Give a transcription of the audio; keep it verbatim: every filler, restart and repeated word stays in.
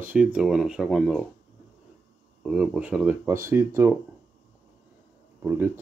Despacito, bueno, ya cuando lo voy a apoyar despacito, porque esto